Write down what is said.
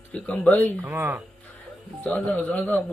ત્રિકમભાઈ, ઝાઝા ઝાઝા.